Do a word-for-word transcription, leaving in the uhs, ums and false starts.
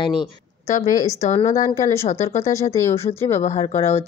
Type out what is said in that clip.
হয়নি। তবে স্তন্যদানকালে সতর্কতার সাথে এই ওষুধটি ব্যবহার করা উচিত।